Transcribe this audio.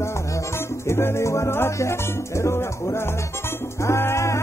Y me dijo anoche que no me apurara.